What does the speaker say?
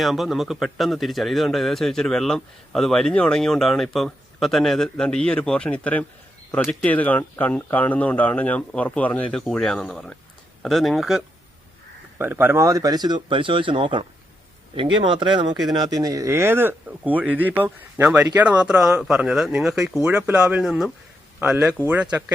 ആകുമ്പോൾ നമുക്ക് പെട്ടെന്ന് തിരിച്ചറിയാം. ഇതുകൊണ്ട് ഏകദേശം ഇച്ചിരി വെള്ളം അത് വലിഞ്ഞു തുടങ്ങിയോണ്ടാണ് ഇപ്പം തന്നെ ഇത് ദാണ്ട് ഈ ഒരു പോർഷൻ ഇത്രയും പ്രൊജക്റ്റ് ചെയ്ത് കാണുന്നതുകൊണ്ടാണ് ഞാൻ ഉറപ്പ് പറഞ്ഞത് ഇത് കൂഴയാണെന്ന് പറഞ്ഞത്. അത് നിങ്ങൾക്ക് പരമാവധി പരിശോധിച്ച് നോക്കണം. എങ്കിൽ മാത്രമേ നമുക്ക് ഇതിനകത്ത് നിന്ന് ഏത് ഇതിപ്പം ഞാൻ വരിക്കയുടെ മാത്രമാണ് പറഞ്ഞത്. നിങ്ങൾക്ക് ഈ കൂഴപ്ലാവിൽ നിന്നും അല്ലെ കൂഴ ചക്ക.